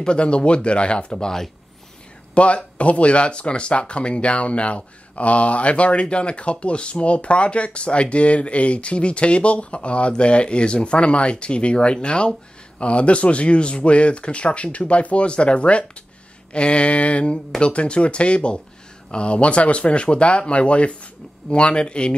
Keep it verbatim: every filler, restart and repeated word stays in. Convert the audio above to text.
Than the wood that I have to buy. But hopefully that's gonna stop coming down now. Uh, I've already done a couple of small projects. I did a T V table uh, that is in front of my T V right now. Uh, this was used with construction two by fours that I ripped and built into a table. Uh, once I was finished with that, my wife wanted a new